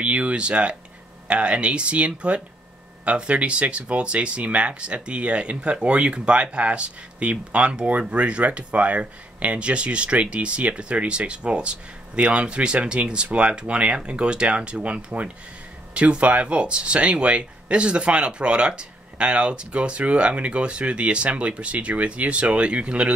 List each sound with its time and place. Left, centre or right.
0.0 s speech: right